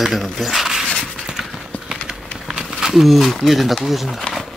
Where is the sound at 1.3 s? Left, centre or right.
Centre.